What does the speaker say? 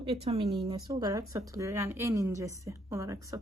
Etamin iğnesi olarak satılıyor. Yani en incesi olarak satılıyor.